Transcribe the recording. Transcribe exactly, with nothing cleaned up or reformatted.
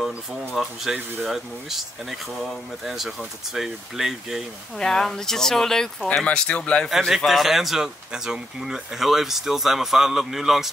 De volgende dag om zeven uur eruit moest. En ik gewoon met Enzo gewoon tot twee uur bleef gamen. Ja, omdat je het zo leuk vond. En maar stil blijven voor zijn vader. En ik tegen Enzo. Enzo, ik moet nu heel even stil zijn. Mijn vader loopt nu langs.